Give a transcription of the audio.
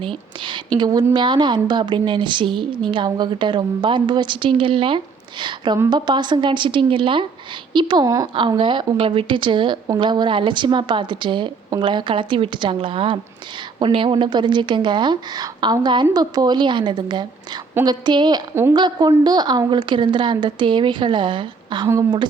நீங்கள் உண்மையான அன்பு அப்படின்னு நினச்சி நீங்கள் அவங்கக்கிட்ட ரொம்ப அன்பு வச்சிட்டீங்கல்ல, ரொம்ப பாசம் காமிச்சிட்டிங்கல்ல. இப்போ அவங்க உங்களை விட்டுட்டு உங்களை ஒரு அலட்சியமாக பார்த்துட்டு உங்களை கலத்தி விட்டுட்டாங்களா? ஒன்றே ஒன்று புரிஞ்சுக்கங்க, அவங்க அன்பு போலியானதுங்க. உங்களை கொண்டு அவங்களுக்கு இருந்த அந்த தேவைகளை அவங்க.